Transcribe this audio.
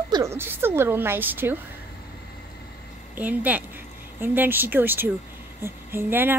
Just a little nice too. And then she goes to, and then.